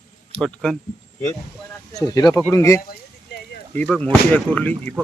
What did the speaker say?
पटकन. चल, हिला पकडून घे. ही बघ, मोठी आहे कुर्ली ही बघ.